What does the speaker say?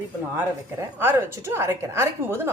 இப்போ நான் ஆற வைக்கிறேன். ஆற வச்சுட்டு அரைக்கிறேன். அரைக்கும் போது நான்